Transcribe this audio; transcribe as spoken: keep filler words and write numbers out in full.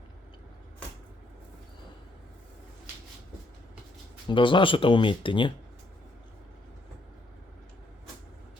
Должна что-то уметь ты, не?